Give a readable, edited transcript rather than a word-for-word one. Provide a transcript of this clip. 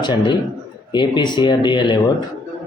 అండి, APCRDA layout.